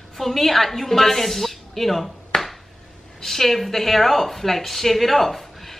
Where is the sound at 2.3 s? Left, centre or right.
Centre.